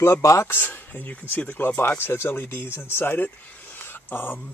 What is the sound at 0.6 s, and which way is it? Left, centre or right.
Speech, left.